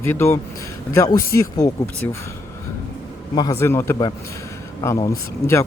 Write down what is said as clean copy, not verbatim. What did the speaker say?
Відео для усіх покупців магазину АТБ. Анонс. Дякую.